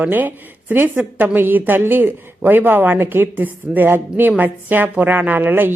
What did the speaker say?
శ్రీ సూక్తము ఈ తల్లి వైభవాన్ని కీర్తిస్తుంది. అగ్ని మత్స్య పురాణాలలో.